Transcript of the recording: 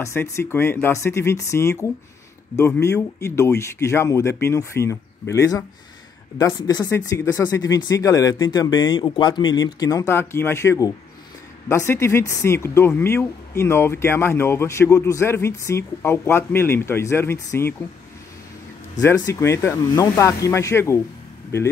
150, da 125 2002, que já muda, é pino fino, beleza? Dessa 125, galera, tem também o 4mm que não tá aqui, mas chegou. Da 125 2009, que é a mais nova, chegou do 0,25 ao 4mm, aí 0,25, 0,50, não tá aqui, mas chegou, beleza?